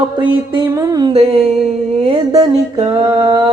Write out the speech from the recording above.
ಪ್ರೀತಿ ಮುಂದೆ ಧನಿಕ.